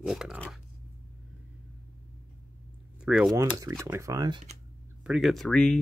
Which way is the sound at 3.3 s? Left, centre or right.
Centre.